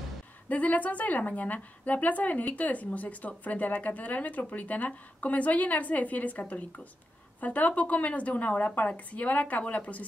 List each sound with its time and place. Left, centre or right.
0.5 s a woman's voice: left